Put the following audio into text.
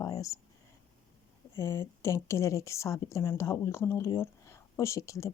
denk gelerek sabitlemem daha uygun oluyor. O şekilde.